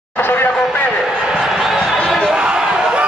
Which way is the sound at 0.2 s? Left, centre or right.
Left.